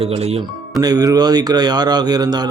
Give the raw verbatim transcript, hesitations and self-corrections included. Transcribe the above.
உன்னை விரோதிக்கிற யாராக இருந்தாலும்.